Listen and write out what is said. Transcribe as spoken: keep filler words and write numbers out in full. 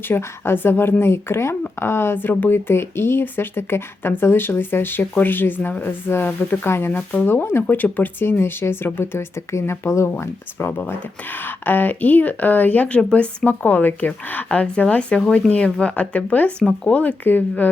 Заварний крем зробити, і все ж таки там залишилися ще коржі з випікання Наполеону, хочу порційний ще зробити ось такий Наполеон, спробувати. І як же без смаколиків? Взяла сьогодні в А Т Б смаколики.